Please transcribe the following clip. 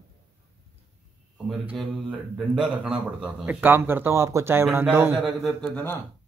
तो मेरे ख्याल डंडा रखना पड़ता था। एक काम करता हूँ, आपको चाय बना दूँ। रख देते थे ना।